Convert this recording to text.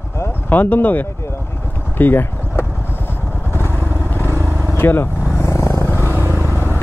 Horn तुम दोगे? ठीक है चलो।